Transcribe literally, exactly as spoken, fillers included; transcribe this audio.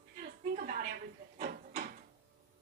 I gotta think about everything.